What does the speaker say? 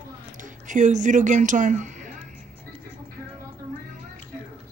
Here, video game time.